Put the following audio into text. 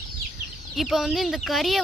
இப்போ வந்து இந்த கறியை